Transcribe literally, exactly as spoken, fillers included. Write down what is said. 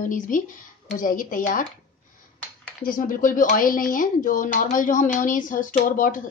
Mayonnaise भी हो जाएगी तैयार, जिसमें बिल्कुल भी ऑयल नहीं है। जो नॉर्मल जो हम mayonnaise store bought.